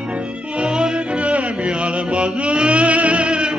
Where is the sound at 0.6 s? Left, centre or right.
Right.